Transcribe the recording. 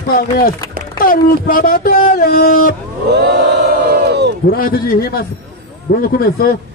Palminhas, barulhos pra batalha! Por ordem de rimas, Bruno começou.